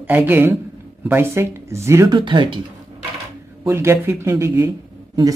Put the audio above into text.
Again bisect 0 to 30, we'll get 15 degree in the